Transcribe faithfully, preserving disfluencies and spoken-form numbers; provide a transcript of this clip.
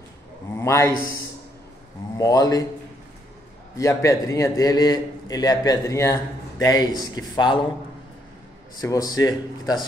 Mais mole. E a pedrinha dele, ele é a pedrinha dez que falam. Se você que está